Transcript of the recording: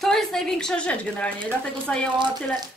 To jest największa rzecz generalnie, dlatego zajęła tyle.